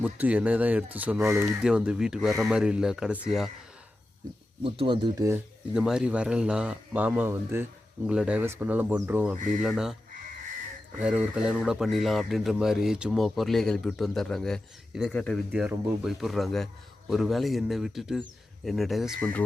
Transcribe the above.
முத்து என்ன தான் எடுத்து சொன்னாலும் வித்யா வந்து வீட்டுக்கு வர்ற மாதிரி இல்லை. கடைசியாக முத்து வந்துக்கிட்டு இந்த மாதிரி வரலனா மாமா வந்து உங்களை டைவர்ஸ் பண்ணாலும் பண்ணுறோம், அப்படி இல்லைன்னா வேறு ஒரு கல்யாணம் கூட பண்ணிடலாம் அப்படின்ற மாதிரி சும்மா பொருளையை கிளப்பி விட்டு வந்துடுறாங்க. இதை கேட்ட வித்யா ரொம்ப பயப்படுறாங்க. ஒரு வேளை என்னை விட்டுட்டு என்னை டைவர்ஸ் பண்ணுறோம்.